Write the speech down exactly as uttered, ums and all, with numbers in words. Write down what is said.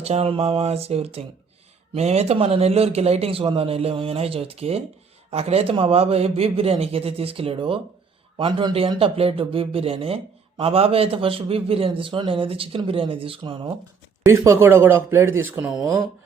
Channel మామ everything. మేమైతే మన నెల్లూరుకి లైటింగ్స్ కొందాం వెళ్ళాము వినాయక చవితికి. అక్కడైతే మా బాబాయ్ బీఫ్ బిర్యానీకి అయితే తీసుకెళ్ళాడు. వన్ ట్వంటీ అంట ప్లేట్ బీఫ్ బిర్యానీ. మా బాబాయ్ అయితే ఫస్ట్ బీఫ్ బిర్యానీ తీసుకున్నాడు, నేనైతే చికెన్ బిర్యానీ తీసుకున్నాను. బీఫ్ పకోడా కూడా ఒక ప్లేట్ తీసుకున్నాము.